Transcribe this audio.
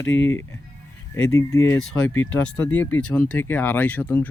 এদিক দিয়ে 6 ফিট রাস্তা দিয়ে পিছন থেকে 2.5 শতাংশ।